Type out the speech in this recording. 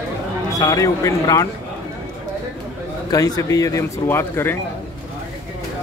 सारे open brand, कहीं से भी यदि हम शुरुआत करें।